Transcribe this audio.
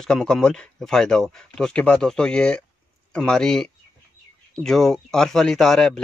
उसका मुकम्मल फ़ायदा हो। तो उसके बाद दोस्तों ये हमारी जो अर्थ वाली तार है।